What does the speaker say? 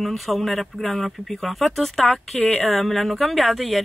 Non so, una era più grande, una più piccola. Fatto sta che me l'hanno cambiata ieri.